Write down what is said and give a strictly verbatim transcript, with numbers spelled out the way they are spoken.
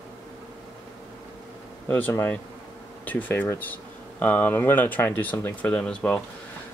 Those are my two favorites. Um, I'm gonna try and do something for them as well.